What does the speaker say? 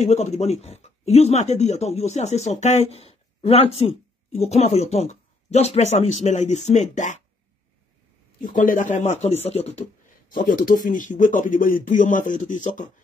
You wake up in the morning, use mouth take do your tongue. You go see and say some kind round thing. You go come out for your tongue. Just press am, you smell like they smell die. You can't let that kind of man come dey suck your toto. Suck your toto finish. You wake up in the morning, you do your mouth for your toto, you suck am.